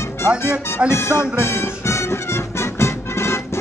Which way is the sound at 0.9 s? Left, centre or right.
Left.